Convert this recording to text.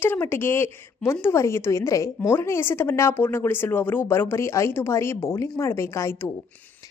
ಮಟ್ಟಿಗೆ ಮುಂದುವರಿಯಿತು ಎಂದರೆ, ಮೂರನೇ ಎಸೆತವನ್ನ ಪೂರ್ಣಗೊಳಿಸಲು ಅವರು ಬರೋಬ್ಬರಿ 5 ಬಾರಿ ಬೌಲಿಂಗ್ ಮಾಡಬೇಕಾಯಿತು.